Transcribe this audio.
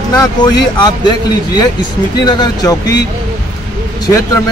घटना को ही आप देख लीजिए, स्मृति नगर चौकी क्षेत्र में।